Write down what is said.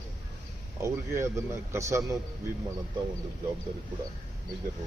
ಅವ್ರಿಗೆ ಅದನ್ನು ಕಸನೂ ಕ್ಲೀನ್ ಮಾಡೋಂಥ ಒಂದು ಜವಾಬ್ದಾರಿ ಕೂಡ ಮೇಜರ್.